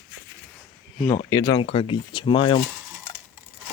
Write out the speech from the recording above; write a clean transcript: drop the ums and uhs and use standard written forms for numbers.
No, jedzonko jak widzicie mają.